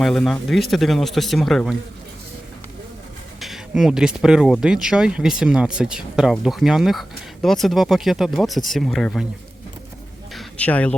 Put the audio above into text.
Мелина 297 гривень. Мудрість природи чай 18 трав духмяних 22 пакета 27 гривень. Чай.